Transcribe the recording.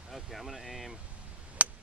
Okay, I'm gonna aim.